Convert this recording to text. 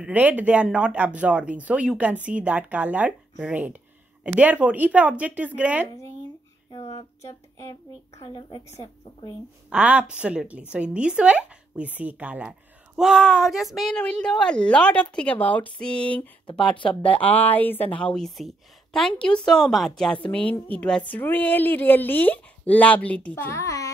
Red, they are not absorbing. So you can see that color red. Therefore, if an object is green, it will absorb every color except for green. Absolutely. So in this way, we see color. Wow, Jasmine, we know a lot of things about seeing the parts of the eyes and how we see. Thank you so much, Jasmine. It was really, really lovely teaching. Bye.